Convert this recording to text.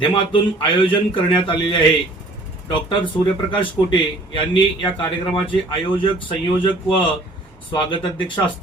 माध्यमातून आयोजन करण्यात आलेले आहे. डॉक्टर सूर्यप्रकाश कोटे यांनी या कार्यक्रमाचे आयोजक, संयोजक व स्वागताध्यक्ष असतील.